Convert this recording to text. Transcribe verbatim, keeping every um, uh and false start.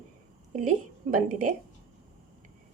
ಇಲ್ಲಿ ಬಂದಿದೆ.